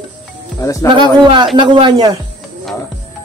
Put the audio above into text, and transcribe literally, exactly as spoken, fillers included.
Alas Nakakuha, nakuha niya. Ah.